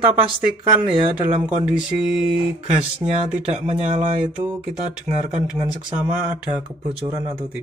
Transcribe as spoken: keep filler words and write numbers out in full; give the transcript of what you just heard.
Kita pastikan ya, dalam kondisi gasnya tidak menyala itu kita dengarkan dengan seksama ada kebocoran atau tidak.